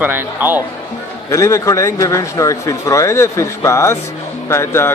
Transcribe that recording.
Verein auch. Ja, liebe Kollegen, wir wünschen euch viel Freude, viel Spaß bei der